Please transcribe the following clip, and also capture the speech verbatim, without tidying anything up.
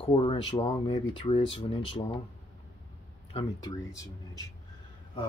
Quarter inch long, maybe three eighths of an inch long. I mean three eighths of an inch. Uh,